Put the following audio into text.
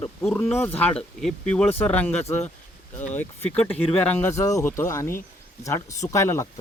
पूर्ण झाड हे पिवळसर रंगाचं, एक फिकट हिरव्या रंगाचं होतं आणि झाड सुकायला लागतं.